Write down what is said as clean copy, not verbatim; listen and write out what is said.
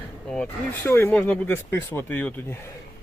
От. І все, і можна буде списувати його тоді.